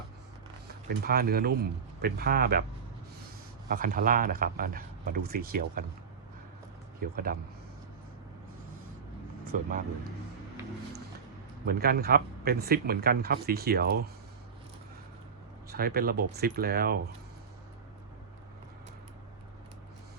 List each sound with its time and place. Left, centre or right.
0.9 s speech: right
3.7 s speech: right
7.0 s speech: right
9.5 s speech: right
11.6 s speech: right
15.7 s speech: right